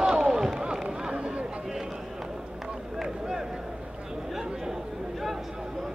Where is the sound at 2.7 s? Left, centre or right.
Centre.